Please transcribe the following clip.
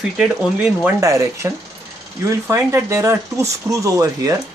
Fitted only in one direction. You will find that there are two screws over here.